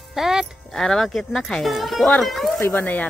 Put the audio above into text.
हट, अरवा कितना खाएगा, पर खइबा ना यार।